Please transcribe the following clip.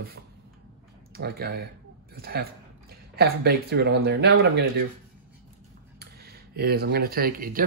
Like I just half baked through it on there. Now what I'm going to do is I'm going to take a